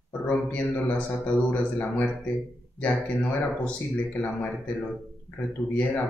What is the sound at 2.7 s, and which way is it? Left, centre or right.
A man's voice, centre.